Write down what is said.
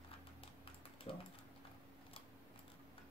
그죠?